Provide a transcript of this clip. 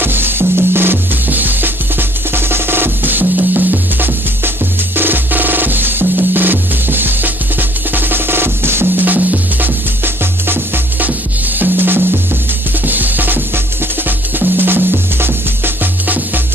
(no speech)